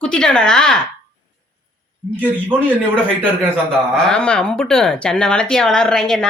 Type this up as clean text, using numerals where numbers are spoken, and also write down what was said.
குத்திட்டானாடா? இங்க இவனும் என்னை விட ஹைட்டா இருக்கானே சாந்தா. ஆமா, அம்புட்டும் சன்ன வளர்த்தியா வளர்றாங்க.